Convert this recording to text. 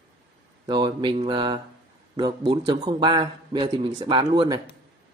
Rồi mình là được 4.03. Bây giờ thì mình sẽ bán luôn này.